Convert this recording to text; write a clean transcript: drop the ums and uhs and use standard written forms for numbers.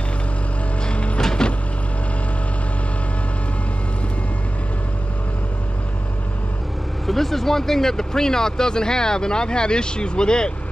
So this is one thing that the Prinoth doesn't have, and I've had issues with it.